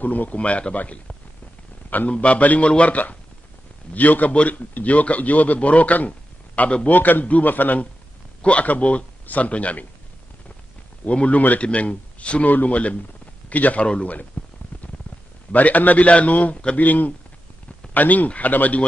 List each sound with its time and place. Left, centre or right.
0.0 s a man's voice: left
6.9 s a man's voice: left
8.4 s speech: left
11.1 s speech: left
14.4 s a sound: left
15.5 s a man's voice: left